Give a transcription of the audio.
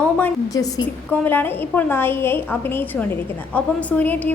Jessy സിറ്റ്കോമിലാണ് ഇപ്പോൾ നായികയായി അഭിനയിച്ചുകൊണ്ടിരിക്കുന്നത്. ഒപ്പം സൂര്യ.